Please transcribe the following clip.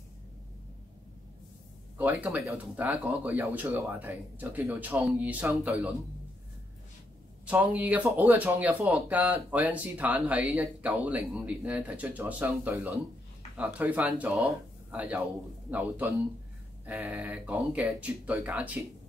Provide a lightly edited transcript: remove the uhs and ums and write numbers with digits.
各位，今日又同大家講一個有趣嘅話題，就叫做創意相對論。好嘅創意嘅科學家愛因斯坦喺1905年咧提出咗相對論，推翻咗由牛頓講嘅絕對假設。